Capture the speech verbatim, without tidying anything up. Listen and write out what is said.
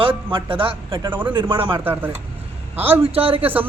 ಮಟ್ಟದ ಕಟ್ಟಡವನ್ನು ನಿರ್ಮಾಣ ಮಾಡ್ತಾ ಇರ್ತಾರೆ. ಆ ವಿಚಾರಕ್ಕೆ.